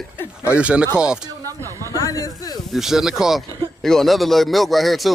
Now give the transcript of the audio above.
Oh, you shouldn't have coughed. Mine is too. You shouldn't have coughed. Here go another little milk right here too.